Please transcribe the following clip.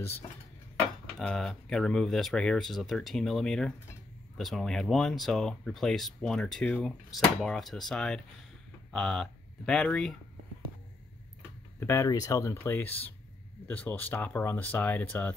Got to remove this right here, which is a 13 millimeter. This one only had one, so replace one or two, set the bar off to the side. The battery is held in place. This little stopper on the side, it's a